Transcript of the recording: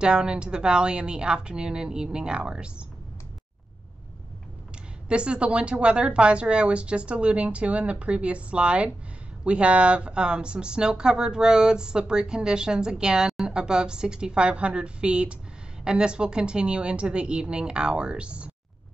Down into the valley in the afternoon and evening hours. This is the winter weather advisory I was just alluding to in the previous slide. We have some snow-covered roads, slippery conditions again above 6,500 feet, and this will continue into the evening hours.